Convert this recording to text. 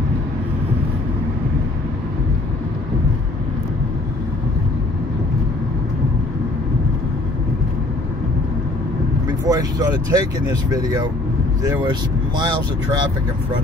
Before I started taking this video, there was miles of traffic in front.